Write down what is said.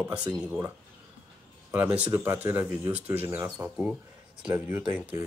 À ce niveau-là. Voilà, merci de partager la vidéo, c'était le Général Franco. Si la vidéo t'a intéressé,